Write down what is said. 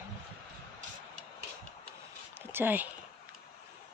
Pechay.